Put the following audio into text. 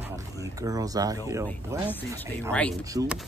All these girls out here, boy. They right. I want you.